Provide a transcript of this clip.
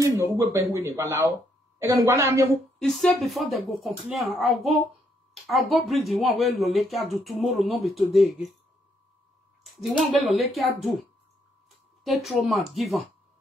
No uwe be hu ni wala o. E ga wa na mi. He said before they go complain, I'll go bring the one where Lolekia do tomorrow, not be today again. The one where Lolekia do, take throw mouth give am.